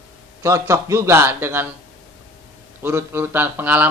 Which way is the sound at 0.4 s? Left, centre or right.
Centre.